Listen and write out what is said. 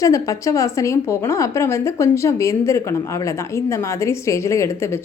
அந்த பச்சை வாசனையும் போகணும். அப்புறம் வந்து கொஞ்சம் வெந்திருக்கணும், அவ்வளோதான். இந்த மாதிரி ஸ்டேஜில் எடுத்து வச்சு.